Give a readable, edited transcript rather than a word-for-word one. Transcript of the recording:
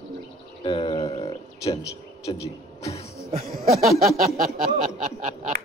Changing.